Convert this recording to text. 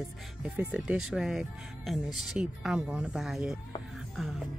If it's a dish rag and it's cheap, I'm going to buy it.